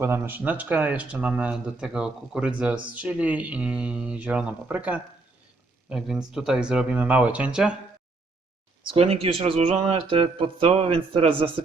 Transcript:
Wkładamy szyneczkę, jeszcze mamy do tego kukurydzę z chili i zieloną paprykę. Tak więc tutaj zrobimy małe cięcie. Składniki już rozłożone, te podstawowe, więc teraz zasypamy.